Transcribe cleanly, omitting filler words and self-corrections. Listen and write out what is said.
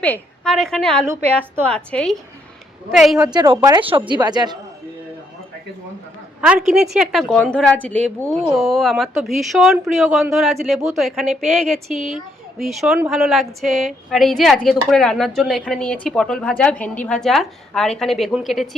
আর এখানে আলু পেঁয়াজ তো আছেই। তো এই হচ্ছে রোববারের সবজি বাজার। আর কিনেছি একটা গন্ধরাজ লেবু, ও আমার তো ভীষণ প্রিয় গন্ধরাজ লেবু, তো এখানে পেয়ে গেছি, ভীষণ ভালো লাগছে। আর এই যে আজকে দুপুরে রান্নার জন্য এখানে নিয়েছি পটল ভাজা, ভেন্ডি ভাজা, আর এখানে বেগুন কেটেছি।